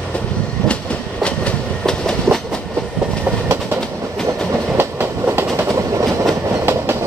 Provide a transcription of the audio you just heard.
(no speech)